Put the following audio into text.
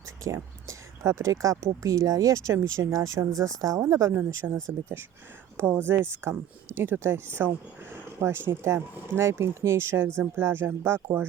Papryka pupila. Jeszcze mi się nasion zostało. Na pewno nasiona sobie też pozyskam. I tutaj są właśnie te najpiękniejsze egzemplarze bakłażanów.